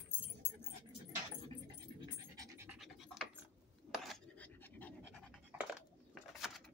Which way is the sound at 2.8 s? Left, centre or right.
Centre.